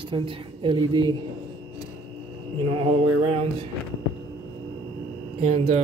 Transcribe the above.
LED, you know, all the way around. And